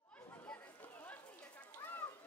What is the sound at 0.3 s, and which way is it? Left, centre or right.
Chatter, left.